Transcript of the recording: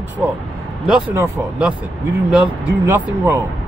Fault. Nothing our fault. Nothing. We do nothing wrong.